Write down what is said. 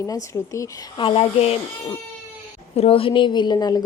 శృతి అలాగే రోహిణి వీళ్ళ నలుగురు.